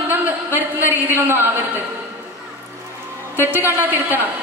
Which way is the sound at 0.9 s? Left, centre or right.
Right.